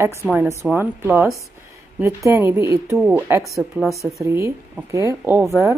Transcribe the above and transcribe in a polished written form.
x minus 1 plus من الثاني بقي 2x plus 3، okay، over.